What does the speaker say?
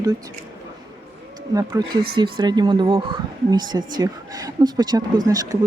Будуть на протязі в середньому 2 місяців. Ну, спочатку знижки.